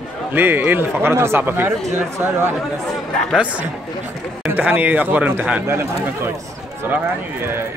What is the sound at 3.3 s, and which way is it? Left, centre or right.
Speech, centre.